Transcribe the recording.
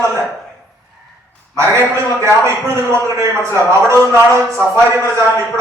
അല്ല. മരങ്ങാട്ടുപിള്ളി എന്ന ഗ്രാമം ഇപ്പോഴും നിങ്ങൾ വന്നു കഴിഞ്ഞാൽ മനസ്സിലാവും. അവിടെ നിന്നാണ് സഫാരി എന്ന ചാനൽ.